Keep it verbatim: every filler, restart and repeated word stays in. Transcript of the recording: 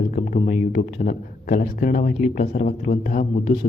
Welcome to my YouTube channel. Colors Kannada ವಾಹಿನಿಯಲ್ಲಿ ಪ್ರಸಾರವಾಗ್ತಿರುವಂತಹ ಮುದ್ದು.